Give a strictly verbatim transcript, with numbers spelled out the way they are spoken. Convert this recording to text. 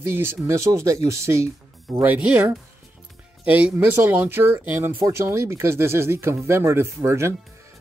These missiles that you see right here, a missile launcher, and unfortunately, because this is the commemorative version,